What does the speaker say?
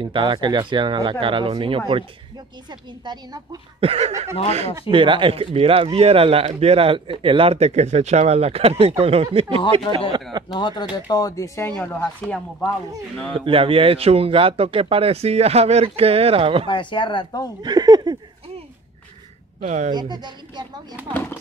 Pintada que le hacían a la cara a los niños porque yo quise pintar y no pude. Nosotros sí, mira, es que, mira, viera el arte que se echaba la carne con los niños. Nosotros de todos diseños los hacíamos, babo. No, le había hecho un gato que parecía a ver qué era. Parecía ratón. Ay. Y este de limpiarlo bien, babo.